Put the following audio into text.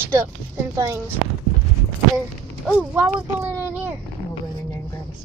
Stuff and things. And, oh, why we pulling in here? We'll run in there and grab us.